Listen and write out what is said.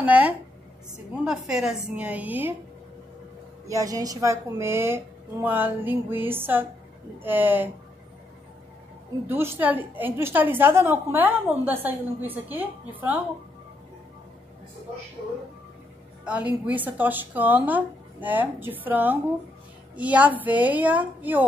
Né? Segunda-feirazinha aí. E a gente vai comer uma linguiça industrializada não. Como é o nome dessa linguiça aqui? De frango? Linguiça toscana. A linguiça toscana, né? De frango e aveia e ovo.